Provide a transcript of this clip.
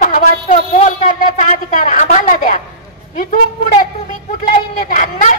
भावाचं मोल करण्याचा अधिकार आम्हाला द्या. इथून पुढे तुम्ही कुठल्याही त्यांना.